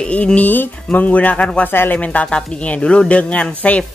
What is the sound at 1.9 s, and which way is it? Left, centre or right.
Speech, left.